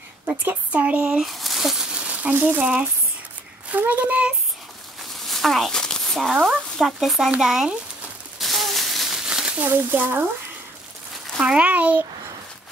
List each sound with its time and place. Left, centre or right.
0.3 s speech: right
1.2 s speech: centre
5.2 s a sound: centre
6.4 s speech: centre
8.4 s a sound: centre
9.6 s speech: right
11.3 s speech: centre